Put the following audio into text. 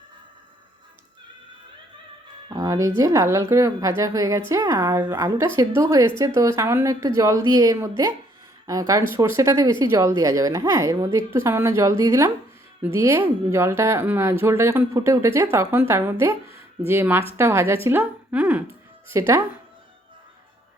আর এই যে লাল লাল করে ভাজা হয়ে গেছে, আর আলুটা সেদ্ধও হয়ে এসছে। তো সামান্য একটু জল দিয়ে এর মধ্যে, কারণ সর্ষেটাতে বেশি জল দেওয়া যাবে না, হ্যাঁ, এর মধ্যে একটু সামান্য জল দিয়ে দিলাম। দিয়ে জলটা ঝোলটা যখন ফুটে উঠেছে তখন তার মধ্যে যে মাছটা ভাজা ছিল সেটা।